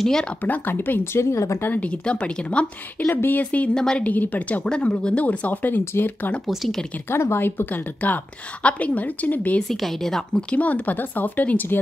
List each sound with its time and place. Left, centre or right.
0.0 s a woman's voice: centre
0.4 s speech: left
1.2 s speech: left
1.8 s a woman's voice: left
3.1 s speech: left
3.7 s a woman's voice: centre
4.0 s speech: left
6.4 s speech: centre
7.1 s a woman's voice: left
9.6 s a woman's voice: centre
10.3 s speech: left